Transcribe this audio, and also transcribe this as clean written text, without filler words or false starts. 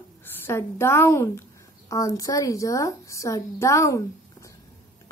Shut down. Answer is a shut down.